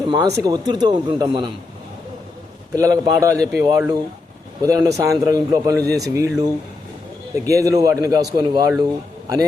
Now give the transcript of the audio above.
మానసిక ఒత్తిడితో ఉంటుంటాం మనం. పిల్లలకు పాఠాలు చెప్పి వాళ్ళు, ఉదయం నుండి సాయంత్రం ఇంట్లో పనులు చేసి వీళ్ళు, గేదెలు వాటిని కాసుకొని వాళ్ళు.